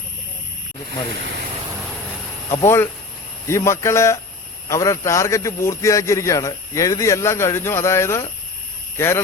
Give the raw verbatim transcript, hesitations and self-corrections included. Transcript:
അപ്പോൾ ഈ മക്കളെ അവരുടെ ടാർഗറ്റ് പൂർത്തിയാക്കിയിരിക്കുകയാണ്. എഴുതി എല്ലാം കഴിഞ്ഞു. അതായത് കേരള.